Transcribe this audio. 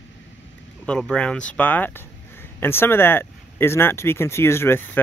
Little brown spot. And some of that is not to be confused with